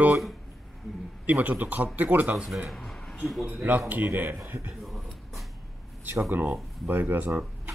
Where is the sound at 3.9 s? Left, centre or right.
Right.